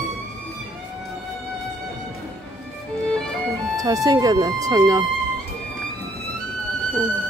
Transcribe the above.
잘생겼네, 청년.